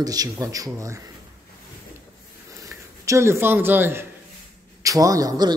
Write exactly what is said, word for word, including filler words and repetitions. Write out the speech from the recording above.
的情况出来。这里放在床，两个人。